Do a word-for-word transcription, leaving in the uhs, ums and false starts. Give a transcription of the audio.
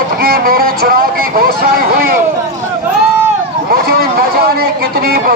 की मेरे चुनाव की घोषणा हुई, मुझे न जाने कितनी।